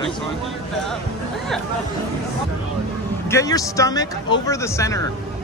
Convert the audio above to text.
Next one. Get your stomach over the center.